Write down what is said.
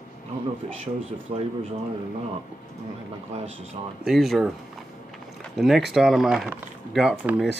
I don't know if it shows the flavors on it or not. I don't have my glasses on. These are the next item I got from Miss.